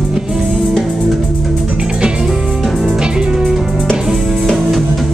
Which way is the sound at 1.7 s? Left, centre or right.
Centre.